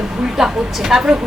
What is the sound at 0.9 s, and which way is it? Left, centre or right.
Speech, centre.